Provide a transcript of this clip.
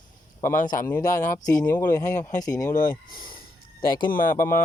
ประมาณ 3 นิ้วได้นะครับ 4 นิ้วก็เลยให้ 4 นิ้วเลย แต่ขึ้นมาประมาณ